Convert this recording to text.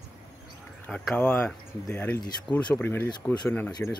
Acaba de dar el discurso, primer discurso en las Naciones.